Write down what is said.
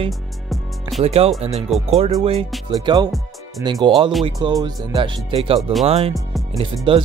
Flick out and then go quarter way, flick out, and then go all the way closed, and that should take out the line. And if it does